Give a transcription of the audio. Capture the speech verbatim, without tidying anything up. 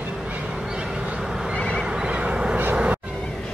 (no speech)